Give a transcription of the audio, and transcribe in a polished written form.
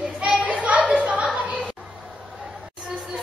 Hey, wir sollten.